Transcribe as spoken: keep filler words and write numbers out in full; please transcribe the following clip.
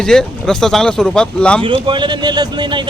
जे रस्ता चांगल्या स्वरूपात लांब. झिरो पॉईंटला तर नेलंच नाही. नाही.